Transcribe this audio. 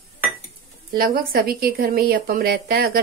लगभग सभी के घर में ये अप्पम रहता है। अगर